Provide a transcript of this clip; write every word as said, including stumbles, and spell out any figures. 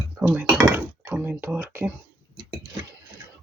Помідор, помідорки.